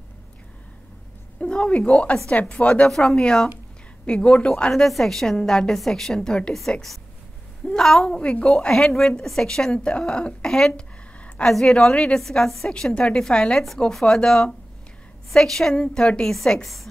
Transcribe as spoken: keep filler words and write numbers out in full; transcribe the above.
Now we go a step further from here. We go to another section, that is section thirty-six. Now we go ahead with section uh, ahead. As we had already discussed section thirty-five, let's go further. Section thirty-six.